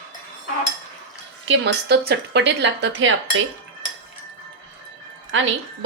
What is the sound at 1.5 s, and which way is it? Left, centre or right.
Speech, right.